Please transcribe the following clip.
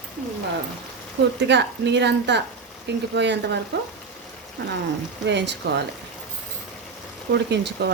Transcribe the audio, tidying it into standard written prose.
పూర్తిగా నీరంతా ఇంకిపోయేంత వరకు మనం వేయించుకోవాలి, ఉడికించుకోవాలి.